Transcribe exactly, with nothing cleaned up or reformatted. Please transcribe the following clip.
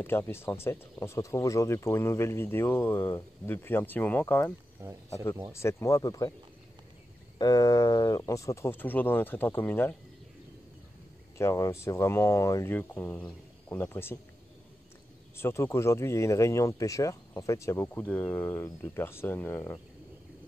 Carpiste trente-sept. On se retrouve aujourd'hui pour une nouvelle vidéo euh, depuis un petit moment quand même. Ouais, à peu mois. sept mois à peu près. Euh, on se retrouve toujours dans notre étang communal, car euh, c'est vraiment un lieu qu'on qu'on apprécie. Surtout qu'aujourd'hui il y a une réunion de pêcheurs. En fait, il y a beaucoup de, de personnes euh,